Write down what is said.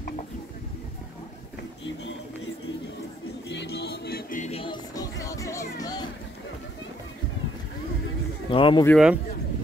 No, mówiłem.